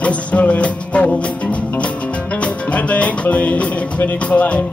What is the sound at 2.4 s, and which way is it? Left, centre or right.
Music, left.